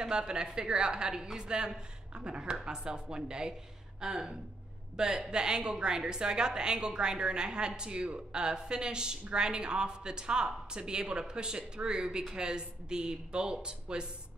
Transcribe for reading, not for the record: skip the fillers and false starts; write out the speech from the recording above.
Them up and I figure out how to use them. I'm gonna hurt myself one day. But the angle grinder. So I got the angle grinder and I had to finish grinding off the top to be able to push it through because the bolt was